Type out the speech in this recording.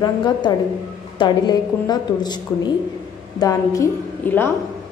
శుభ్రంగా తడి లేకుండా తుడుచుకుని దానికి ఇలా.